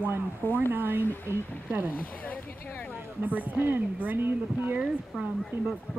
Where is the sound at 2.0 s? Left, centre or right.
Left.